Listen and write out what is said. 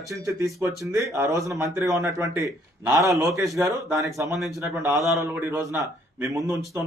చర్చించి తీసుకొచ్చింది ఆ రోజున మంత్రిగా ఉన్నటువంటి నారా లోకేష్ గారు. దానికి సంబంధించినటువంటి ఆధారాలు కూడా ఈ రోజున మీ ముందు ఉంచుతున్నాం.